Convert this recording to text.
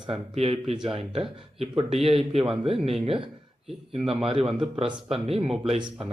PIB ஜாயிண்ட்டை. இப்போ DIP வந்து நீங்கள் இந்த மாதிரி வந்து ப்ரெஸ் பண்ணி மொபிலைஸ் பண்ணுங்கள்.